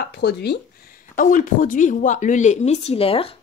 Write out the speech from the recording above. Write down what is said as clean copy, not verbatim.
Produit، أول produit هو le lait micellaire.